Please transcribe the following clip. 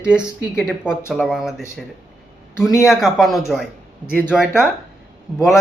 Test ক্রিকেটে পথ চলা বাংলাদেশের দুনিয়া কাঁপানো জয়, যে জয়টা বলা।